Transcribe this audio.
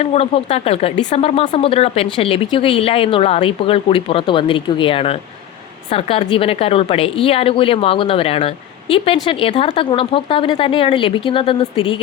ഗുണഭോക്താക്കൾക്ക് ഡിസംബർ മാസം മുതലുള്ള പെൻഷൻ ലഭിക്കുകയില്ല എന്നുള്ള അറിയിപ്പുകൾ കൂടി പുറത്തു വന്നിരിക്കുകയാണ്. സർക്കാർ ജീവനക്കാരുൾപ്പെടെ ഈ ആനുകൂല്യം വാങ്ങുന്നവരാണ്. ഈ പെൻഷൻ യഥാർത്ഥ ഗുണഭോക്താവിന് തന്നെയാണ് ലഭിക്കുന്നതെന്ന്.